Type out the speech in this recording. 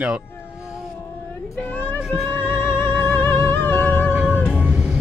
Note.